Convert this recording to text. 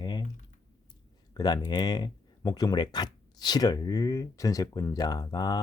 그 다음에 목적물의 가치를 전세권자가